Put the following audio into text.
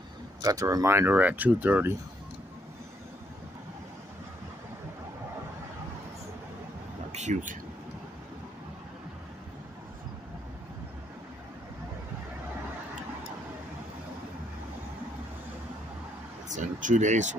Got the reminder at 2:30. I puke. It's in 2 days.